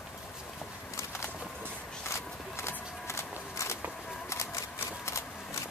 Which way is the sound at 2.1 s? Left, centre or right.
Left.